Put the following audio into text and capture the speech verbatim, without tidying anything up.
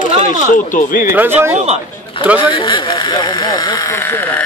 Eu falei, soltou, vem ver. Traz aí. Traz aí.